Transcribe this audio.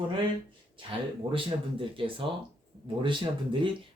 잘 모르시는 분들이.